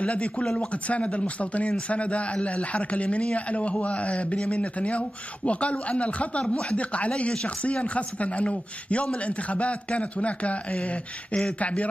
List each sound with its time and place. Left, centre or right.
0.0 s a man's voice: left